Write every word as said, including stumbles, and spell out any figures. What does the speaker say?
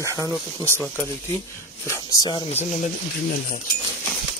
الحانوت تمس la qualité، السعر مازلنا ما درنا لهاش.